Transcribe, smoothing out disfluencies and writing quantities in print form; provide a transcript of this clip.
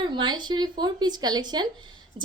Maheshwari 4 piece collection.